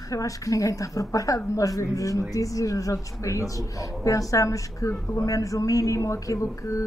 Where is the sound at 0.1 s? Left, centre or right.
Left.